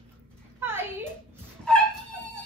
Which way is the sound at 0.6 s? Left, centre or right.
Centre.